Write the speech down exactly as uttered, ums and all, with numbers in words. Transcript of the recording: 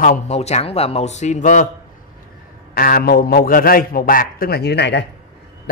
Hồng, màu trắng và màu silver, à màu màu gray, màu bạc, tức là như thế này đây.